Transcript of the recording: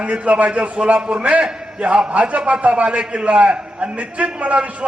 सांगितलं पाहिजे सोलापूरने की हा भाजपाचा बालेकिल्ला आहे आणि निश्चित मला विश्वास.